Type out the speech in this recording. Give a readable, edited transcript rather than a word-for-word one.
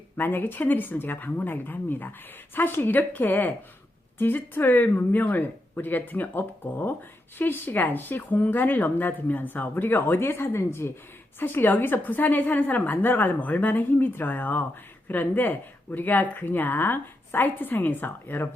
만약에 채널 있으면 제가 방문하기도 합니다. 사실 이렇게 디지털 문명을 우리가 등에 업고 실시간, 시공간을 넘나들면서 우리가 어디에 사든지, 사실 여기서 부산에 사는 사람 만나러 가려면 얼마나 힘이 들어요. 그런데 우리가 그냥 사이트상에서 여러분.